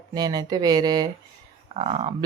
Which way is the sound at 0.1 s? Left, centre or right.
Centre.